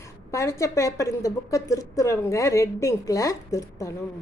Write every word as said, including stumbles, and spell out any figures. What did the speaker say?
பரீட்சை பேப்பர் இந்த புக்கை திருத்துறவங்க ரெட் இங்கில் திருத்தணும்.